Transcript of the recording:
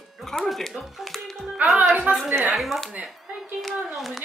カルデ。六花亭かな。あー、ありますね、ありますね。最近は無